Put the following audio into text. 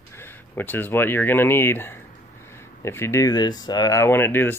which is what you're gonna need if you do this. I wouldn't do this.